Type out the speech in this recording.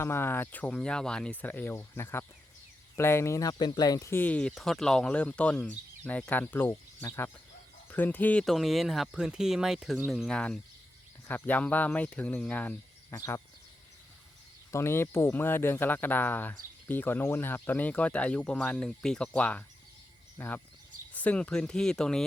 มาชมหญ้าหวานอิสราเอลนะครับ แปลงนี้นะครับเป็นแปลงที่ทดลองเริ่มต้นในการปลูกนะครับ พื้นที่ตรงนี้นะครับพื้นที่ไม่ถึง 1 งาน นะครับ ย้ำว่าไม่ถึง 1 งานนะครับ ตรงนี้ปลูกเมื่อเดือนกรกฎาปีก่อนนู้นนะครับ ตอนนี้ก็จะอายุประมาณ 1 ปีกว่าๆนะครับ ซึ่งพื้นที่ตรงนี้